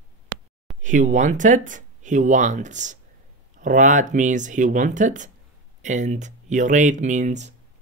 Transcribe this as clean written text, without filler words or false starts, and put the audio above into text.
He wanted, he wants. Rad means he wanted, and yurid means